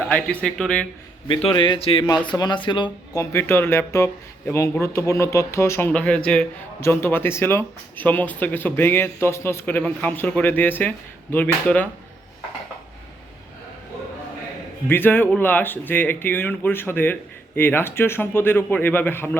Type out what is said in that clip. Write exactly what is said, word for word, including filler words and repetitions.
IT সেক্টরের ভিতরে যে মাল সামানা ছিল, কম্পিউটার, ল্যাপটপ এবং গুরুত্বপূর্ণ তথ্য সংগ্রহের যে যন্ত্রপাতি ছিল, সমস্ত কিছু ভেঙে তছনছ করে এবং খামচুর করে দিয়েছে দুর্বৃত্তরা। বিজয় উল্লাস যে একটি ইউনিয়ন পরিষদের এই রাষ্ট্রীয় সম্পদের উপর এভাবে হামলা।